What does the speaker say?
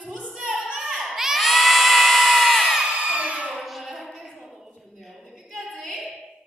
좋으시죠, 여러분? 네! 저희도 오랜만에 함께해서 너무 좋네요. 오늘 끝까지.